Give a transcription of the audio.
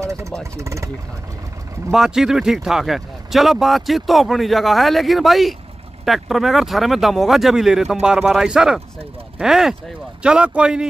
से बातचीत भी ठीक ठाक है। बातचीत भी ठीक ठाक है। चलो बातचीत तो अपनी जगह है, लेकिन भाई ट्रैक्टर में अगर थारे में दम होगा जब ही ले रहे तुम बार बार आई सर। सही बात है। सही बात। चलो कोई नहीं।